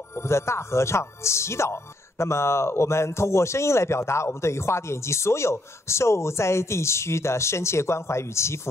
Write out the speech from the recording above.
我们的大合唱祈祷。那么，我们通过声音来表达我们对于花莲以及所有受灾地区的深切关怀与祈福。